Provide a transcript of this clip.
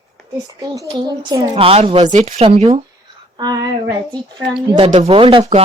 To speak in church. Or was it from you Or was it from you that the word of God?